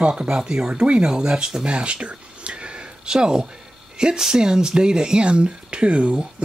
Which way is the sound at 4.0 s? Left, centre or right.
Centre.